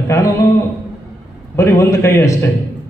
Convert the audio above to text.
ಕಾನೂನು ಬರೀ ಒಂದು ಕೈ ಅಷ್ಟೇ.